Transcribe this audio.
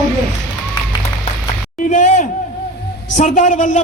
Sardar Vallabh.